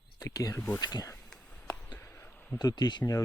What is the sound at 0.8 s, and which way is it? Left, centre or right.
Speech, left.